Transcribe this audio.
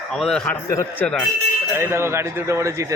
আমাদের হাঁটতে হচ্ছে না। এই দেখো গাড়িতে উঠে পড়েছি।